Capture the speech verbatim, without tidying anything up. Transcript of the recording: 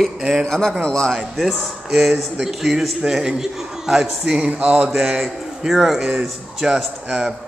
And I'm not gonna lie, this is the cutest thing I've seen all day. Hero is just a